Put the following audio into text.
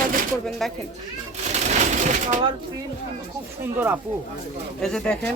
যোগাযোগ করবেন। দেখেন। কালার প্রিন্ট কিন্তু খুব সুন্দর আপু, এই যে দেখেন।